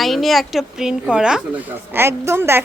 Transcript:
লাইনে একটা প্রিন্ট করা একদম।